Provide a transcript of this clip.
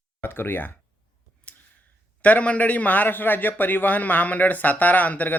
करूया. तर मंडळी, महाराष्ट्र राज्य परिवहन महामंडळ सातारा अंतर्गत.